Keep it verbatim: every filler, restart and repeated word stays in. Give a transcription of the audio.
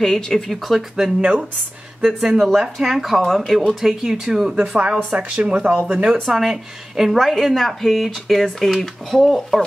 Page, if you click the notes that's in the left-hand column, it will take you to the file section with all the notes on it. And right in that page is a whole, or